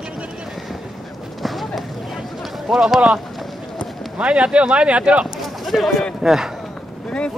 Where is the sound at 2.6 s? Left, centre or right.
Centre.